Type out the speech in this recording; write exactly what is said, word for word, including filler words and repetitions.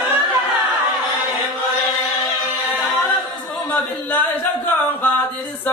بالله شك قادر.